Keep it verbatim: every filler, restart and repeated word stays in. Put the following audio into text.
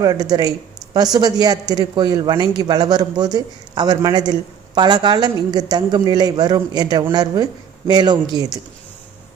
திருவாவடுதுறை பசுபதியார் திருக்கோயில் வணங்கி வலம் வரும்போது அவர் மனதில் பல காலம் இங்கு தங்கும் நிலை வரும் என்ற உணர்வு மேலோங்கியது.